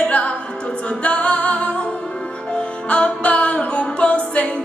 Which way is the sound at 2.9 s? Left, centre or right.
Left.